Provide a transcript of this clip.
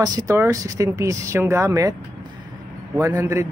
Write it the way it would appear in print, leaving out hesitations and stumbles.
Capacitor, 16 pieces yung gamit. 100.